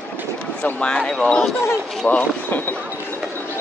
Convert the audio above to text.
សុំបានអីបងបង។